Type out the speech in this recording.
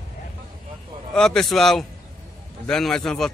Ó, pessoal, dando mais uma volta.